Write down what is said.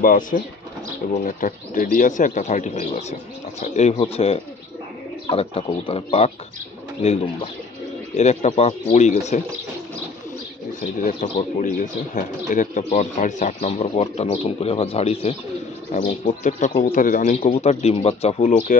আছে এবং একটা টেডি আছে, একটা 35 আছে। আচ্ছা, এই হচ্ছে আরেকটা কবুতরের পাক, নীলদুম্বা। এর একটা পাক পড়ে গেছে, এই সাইডের একটা পর পড়ে গেছে। হ্যাঁ, এর একটা পর ঝাড়ছে, 8 নম্বর পরটা নতুন করে আবার ঝাড়িছে। এবং প্রত্যেকটা কবুতরের রানিং কবুতর, ডিম বাচ্চা ফুল ওকে।